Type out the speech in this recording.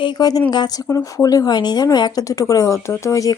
এই কয়দিন গাছে কোনো ফুলই হয়নি জানো, একটা দুটো করে হতো। তো ওই যে।